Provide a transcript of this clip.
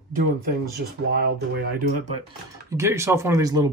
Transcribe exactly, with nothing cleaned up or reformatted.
doing things just wild the way I do it, but you get yourself one of these little